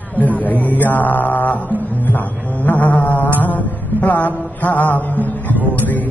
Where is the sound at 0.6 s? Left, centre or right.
Left.